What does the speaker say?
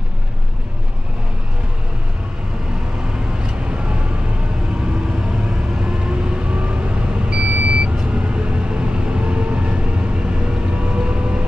(no speech)